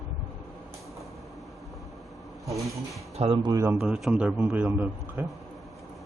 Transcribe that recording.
다른 부위도 한번, 좀 넓은 부위도 한번 해볼까요?